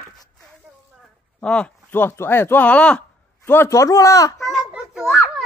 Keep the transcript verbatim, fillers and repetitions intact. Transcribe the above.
啊，坐坐，哎，坐好了，坐坐住了。他们不坐。